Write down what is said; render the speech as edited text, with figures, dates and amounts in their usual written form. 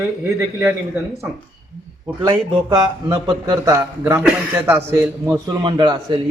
हे देखील या निमित्ताने मी सांगतो. कुठलाही धोका न पत्करता ग्रामपंचायत असेल, महसूल मंडळ असेल.